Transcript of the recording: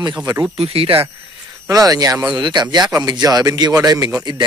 Mình không phải rút túi khí ra. Nó rất là nhàn, mọi người cứ cảm giác là mình rời bên kia qua đây mình còn để.